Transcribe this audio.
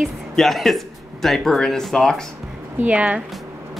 Yeah, his diaper and his socks. Yeah.